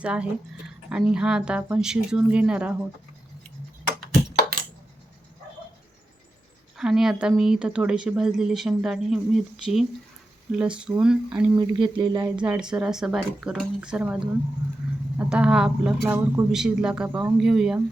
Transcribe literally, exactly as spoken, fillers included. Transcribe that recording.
आहे आणि हा आता आपण शिजवून घेणार आहोत. आणि आता मी इथं थोडेसे भाजलेले शेंगदाणे, मिरची, लसूण आणि मीठ घेतलेलं आहे, जाडसर असं बारीक करून मिक्सरमधून. आता हा आपला फ्लावर कोबी शिजला का पाहून घेऊया.